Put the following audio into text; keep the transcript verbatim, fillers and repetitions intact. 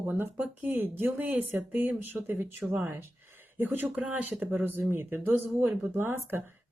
Навпаки, ділися тим, що ти відчуваєш. Я хочу краще тебе розуміти. Дозволь, будь ласка,